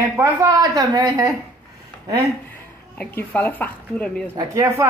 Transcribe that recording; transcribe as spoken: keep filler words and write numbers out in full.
Pode falar também, né? Hein? Aqui fala fartura mesmo. Aqui é fartura.